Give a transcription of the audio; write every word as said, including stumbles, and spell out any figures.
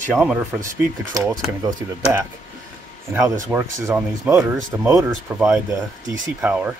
Potentiometer for the speed control, it's gonna go through the back. And how this works is on these motors, the motors provide the D C power.